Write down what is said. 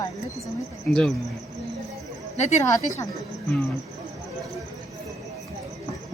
वाढलं तिचं माहिती आहे? जाऊ. नाही, ती राहते शांत. हम्म.